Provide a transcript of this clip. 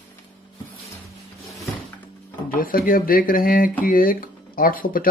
जैसा कि आप देख रहे हैं कि एक 850।